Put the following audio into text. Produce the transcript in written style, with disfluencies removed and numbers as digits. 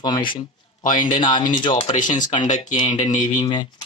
Information और Indian army ने जो ऑपरेशंस कंडक्ट किए हैं इंडियन नेवी में।